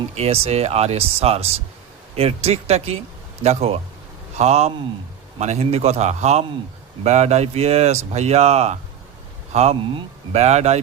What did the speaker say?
SARS SARS. এর ট্রিকটা কি দেখো, হাম মানে হিন্দি কথা, হাম ব্যাড IPS ভাইয়া, হাম ব্যাড।